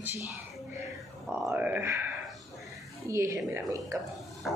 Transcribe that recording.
जी। और ये है मेरा मेकअप।